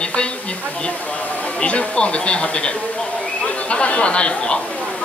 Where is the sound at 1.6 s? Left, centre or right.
Left.